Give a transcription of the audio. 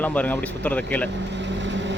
எல்லாம் பாருங்கள், அப்படி சுற்றுறது கீழே.